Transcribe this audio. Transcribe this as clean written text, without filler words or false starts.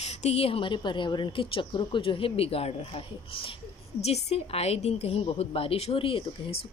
तो ये हमारे पर्यावरण के चक्र को जो है बिगाड़ रहा है, जिससे आए दिन कहीं बहुत बारिश हो रही है तो कहीं।